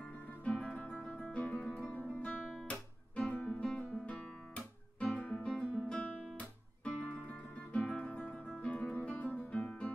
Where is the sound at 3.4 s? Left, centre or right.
Centre.